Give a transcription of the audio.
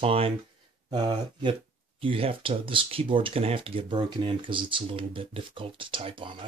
Fine. Yet you have to, this keyboard's going to have to get broken in because it's a little bit difficult to type on.